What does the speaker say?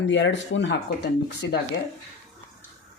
ಒಂದು 2 ಸ್ಪೂನ್ ಹಾಕ್ಕೋತೇನೆ ಮಿಕ್ಸಿದಾಗೆ.